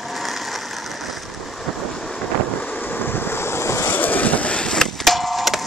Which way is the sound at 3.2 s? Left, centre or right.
Left.